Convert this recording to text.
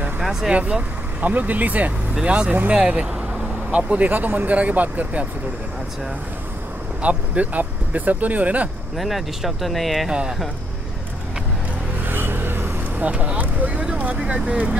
कहाँ से आप लोग? हम लोग दिल्ली से हैं, यहाँ घूमने आए थे। आपको देखा तो मन करा के बात करते हैं आपसे थोड़ी देर। अच्छा, आप डिस्टर्ब तो नहीं हो रहे ना? नहीं ना, डिस्टर्ब तो नहीं है। हाँ। आप वही हो जो वहाँ भी गए थे?